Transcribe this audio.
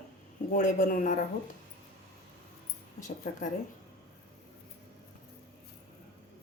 गोळे बनवणार आहोत अशा प्रकारे.